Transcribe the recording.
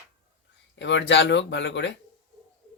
এবার জাল হোক ভালো করে।